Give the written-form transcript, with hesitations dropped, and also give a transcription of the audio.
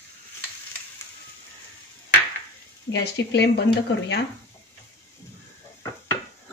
गॅसची फ्लेम बंद करूया.